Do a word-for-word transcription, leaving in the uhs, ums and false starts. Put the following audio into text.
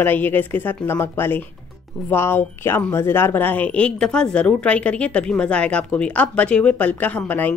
बनाइएगा इसके साथ नमक वाले। वाह क्या मज़ेदार बना है, एक दफ़ा ज़रूर ट्राई करिए तभी मज़ा आएगा आपको भी। अब बचे हुए पल्प का हम बनाएंगे।